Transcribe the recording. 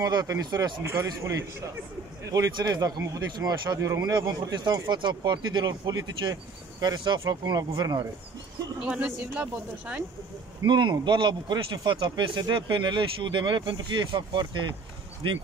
Dată în istoria sindicalismului polițienesc, dacă mă pot exprima așa, din România, vom protesta în fața partidelor politice care se află acum la guvernare. Inclusiv la Botoșani? Nu, nu, nu, doar la București, în fața PSD, PNL și UDMR, pentru că ei fac parte din